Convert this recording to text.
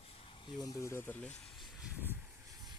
ಈ ಒಂದು ವಿಡಿಯೋದಲ್ಲಿ.